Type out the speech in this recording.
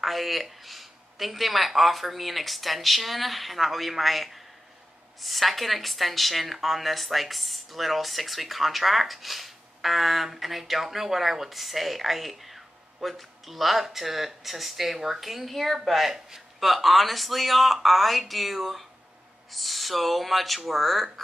I think they might offer me an extension, and that will be my second extension on this like little 6-week contract. And I don't know what I would say. I would love to stay working here, but honestly, y'all, I do so much work.